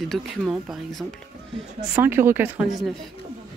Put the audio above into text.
Des documents par exemple. 5,99 €.